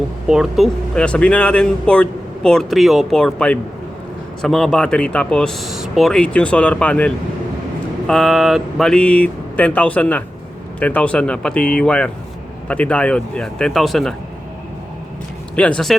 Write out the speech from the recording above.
4,2. Kaya sabihin na natin 4, 4,3 o 4,5 sa mga battery. Tapos 4,8 yung solar panel. At bali 10,000 na. 10,000 na pati wire, pati diode. Yan, 10,000 na. Yan, sa set.